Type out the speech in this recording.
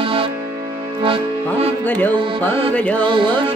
Pagaliau, pagaliau aš.